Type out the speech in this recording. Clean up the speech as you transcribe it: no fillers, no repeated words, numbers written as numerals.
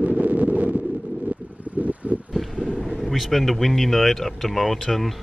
We spent a windy night up the mountain.